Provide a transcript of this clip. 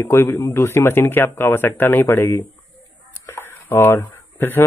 कोई दूसरी मशीन की आपको आवश्यकता नहीं पड़ेगी। और फिर से।